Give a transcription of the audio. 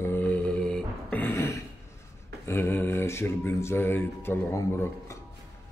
شيخ بن زايد طال عمرك.